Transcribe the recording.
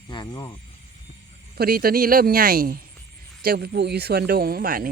งานงอก พอดีตัวนี้เริ่มใหญ่ จะไปปลูกอยู่สวนดงบาดนี้.